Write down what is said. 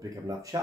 Become enough.